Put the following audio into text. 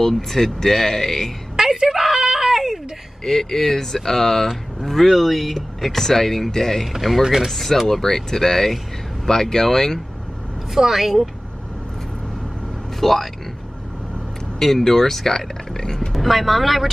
Today. I survived! It is a really exciting day, and we're gonna celebrate today by going flying. Indoor skydiving. My mom and I were